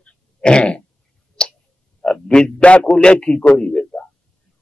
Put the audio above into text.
বিদ্যা কুলে কি করিবে তা?